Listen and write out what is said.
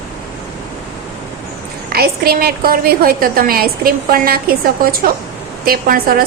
Ice cream add કરવી હોય તો તમે આઈસ્ક્રીમ પણ નાખી શકો છો, તે પણ સરસ.